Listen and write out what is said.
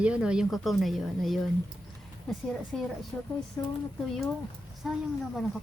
Ayun o, yung kakao na yun. Ayun. Nasira-sira siya guys. So, natuyo. Sayang naman ang